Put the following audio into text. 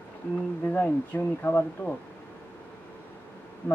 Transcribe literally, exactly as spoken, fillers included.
デザインに急に変わると、まあ、